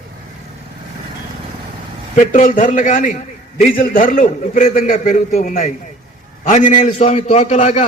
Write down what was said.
Petrol ధరలు కానీ diesel ధరలు విపరీతంగా పెరుగుతూ ఉన్నాయి. ఆంజనేయుల స్వామి తోకలాగా.